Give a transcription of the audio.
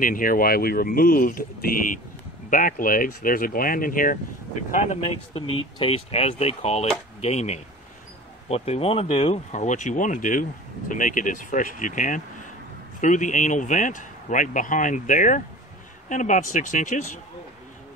In here, why we removed the back legs, there's a gland in here that kind of makes the meat taste, as they call it, gamey. What they want to do, or what you want to do to make it as fresh as you can, through the anal vent, right behind there, and about 6 inches.